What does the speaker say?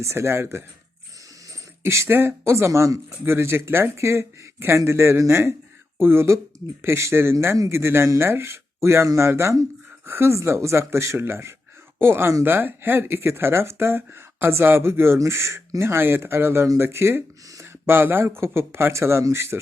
Bilselerdi. İşte o zaman görecekler ki kendilerine uyulup peşlerinden gidilenler uyanlardan hızla uzaklaşırlar. O anda her iki taraf da azabı görmüş, nihayet aralarındaki bağlar kopup parçalanmıştır.